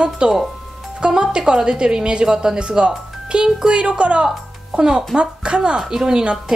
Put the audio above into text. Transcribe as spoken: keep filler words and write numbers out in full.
もっと深まってから出てるイメージがあったんですが、ピンク色からこの真っ赤な色になって。